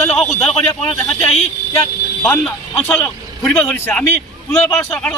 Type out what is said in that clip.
লোকক উদ্ধাৰ কৰিব পৰা নাই, তেখেতে আহি ইয়াত বান অঞ্চল ঘূৰিব ধৰিছে। আমি পুনৰবাৰ চৰকাৰৰ।